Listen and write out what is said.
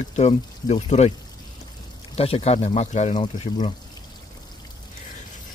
De usturoi. Uitați ce carne macră are înăuntru și bună.